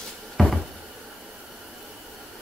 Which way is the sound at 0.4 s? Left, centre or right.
Centre.